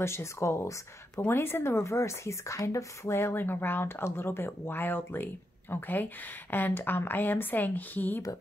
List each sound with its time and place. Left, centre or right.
0.0 s speech: left